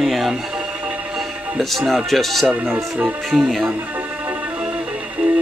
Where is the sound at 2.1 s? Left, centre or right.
Centre.